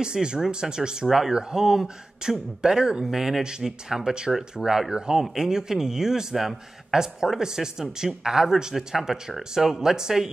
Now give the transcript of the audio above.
These room sensors throughout your home to better manage the temperature throughout your home, and you can use them as part of a system to average the temperature. So let's say